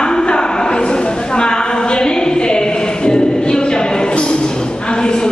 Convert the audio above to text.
Ma ovviamente io chiamerò tutti, anche i.